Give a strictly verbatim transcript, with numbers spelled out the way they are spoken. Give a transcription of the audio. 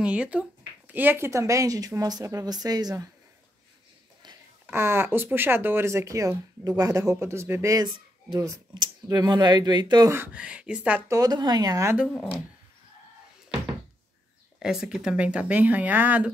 Bonito. E aqui também, gente, vou mostrar pra vocês, ó. A, os puxadores aqui, ó, do guarda-roupa dos bebês, dos, do Emanuel e do Heitor, está todo arranhado, ó. Essa aqui também tá bem arranhado.